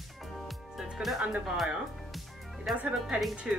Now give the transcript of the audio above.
So it's got an underwire. It does have a padding too.